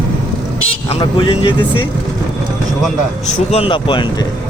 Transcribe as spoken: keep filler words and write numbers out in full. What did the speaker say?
আমরা কইজন যেতেছি? সুগন্ধা। সুগন্ধা পয়েন্টে।